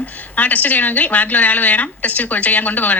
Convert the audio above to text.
ആ ടെസ്റ്റ് ചെയ്യണമെങ്കിൽ വാർഡിൽ ഒരാൾ വേണം ടെസ്റ്റ് ചെയ്യാൻ കൊണ്ടുപോകാൻ.